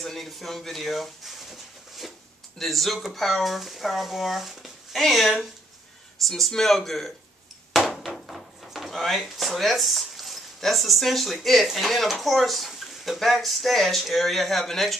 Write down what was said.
I need to film video. The Zuca Power Bar, and some smell good. Alright, so that's essentially it. And then of course the back stash area, I have an extra.